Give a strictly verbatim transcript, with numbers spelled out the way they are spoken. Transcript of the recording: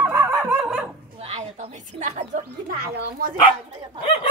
आयो तपाईँ चाहिँ आयो, म चाहिँ।